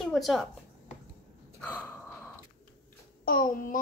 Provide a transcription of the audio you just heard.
See what's up. Oh my.